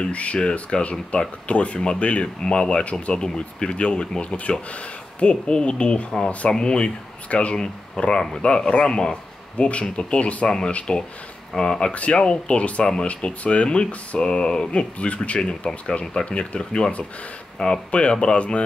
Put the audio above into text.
Скажем так, трофи модели мало о чем задумывается, переделывать можно все. По поводу самой, скажем, рамы. Да, рама, в общем-то, то же самое, что Axial, то же самое, что CMX, ну, за исключением, там, скажем так, некоторых нюансов. П-образная.